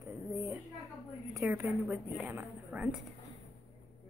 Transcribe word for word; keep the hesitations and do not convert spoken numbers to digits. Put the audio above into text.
The Terrapin with the M on the front.